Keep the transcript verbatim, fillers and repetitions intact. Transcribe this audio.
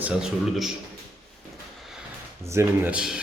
Sensörlüdür. Zeminler.